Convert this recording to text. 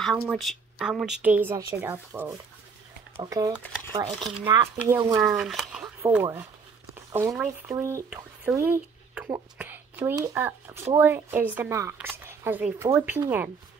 How much days I should upload. Okay? But it cannot be around 4. Only 3, 3, 3, 4 is the max. Has to be 4 p.m.